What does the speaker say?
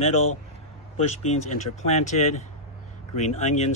Middle, bush beans interplanted, green onions.